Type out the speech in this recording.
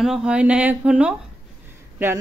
হয় নাই এখনো।